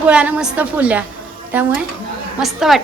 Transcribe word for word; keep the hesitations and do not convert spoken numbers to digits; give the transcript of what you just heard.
पोळ्या ना मस्त फुलल्या, त्यामुळे मस्त वाटतं.